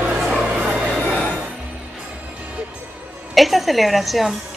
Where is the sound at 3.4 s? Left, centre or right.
Centre.